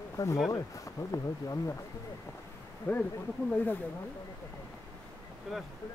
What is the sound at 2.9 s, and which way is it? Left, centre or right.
Speech, left.